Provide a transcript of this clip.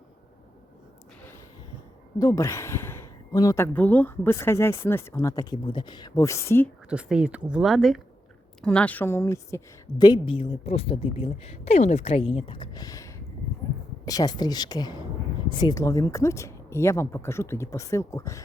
Добре. Воно так було, безхазяйственність, вона так і буде. Бо всі, хто стоїть у влади у нашому місті, дебіли, просто дебіли. Та й воно і в країні так. Зараз трішки світло вімкнуть, і я вам покажу тоді посилку.